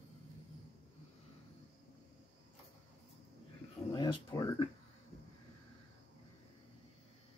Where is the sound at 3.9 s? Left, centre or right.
Centre.